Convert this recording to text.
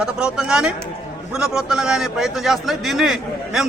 గత ప్రభుత్వం కానీ ఇప్పుడున్న ప్రభుత్వం కానీ ప్రయత్నం చేస్తున్నాయి. దీన్ని మేము.